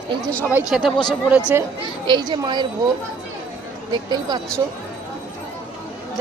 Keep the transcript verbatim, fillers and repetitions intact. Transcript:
এই যে সবাই খেতে বসে পড়েছে, এই যে মায়ের ভোগ দেখতেই পাচ্ছ।